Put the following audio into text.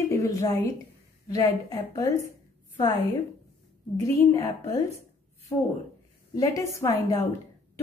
We will write red apples 5, green apples 4. Let us find out.